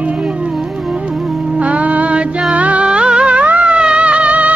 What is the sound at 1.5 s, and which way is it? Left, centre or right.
Music, right.